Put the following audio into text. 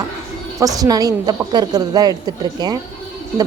First நான் இந்த பக்கம் இருக்கிறது தான் எடுத்துகிட்ருக்கேன். இந்த.